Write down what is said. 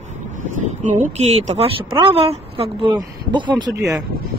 Ну, окей, это ваше право, как бы, бог вам судья.